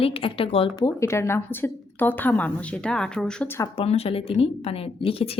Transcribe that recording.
একটা গল্প, এটার নাম হচ্ছে তথা মানুষ। এটা 1856 সালে তিনি মানে লিখেছিলেন।